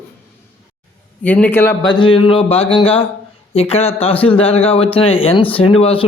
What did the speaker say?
ఎన్నికల బదిలీలో భాగంగా ఇక్కడ తహసీల్దార్గా వచ్చిన ఎన్. శ్రీనివాసులు.